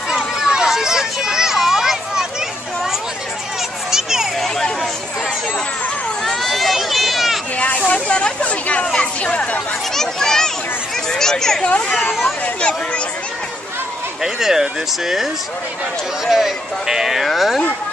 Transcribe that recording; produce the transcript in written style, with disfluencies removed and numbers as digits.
She said she would call. She said she would call, and then she Yeah, I think she got busy with the Hey there, this is and.